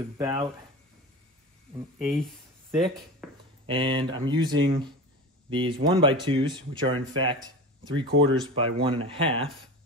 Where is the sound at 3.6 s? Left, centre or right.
Centre.